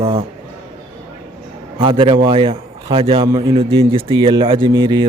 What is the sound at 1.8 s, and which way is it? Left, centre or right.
A man's voice, centre.